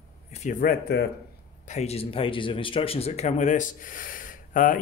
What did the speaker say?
If you've read the pages and pages of instructions that come with this,